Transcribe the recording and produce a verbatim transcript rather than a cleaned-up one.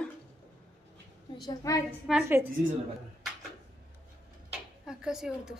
Maal maal feete? Akkasii hordof.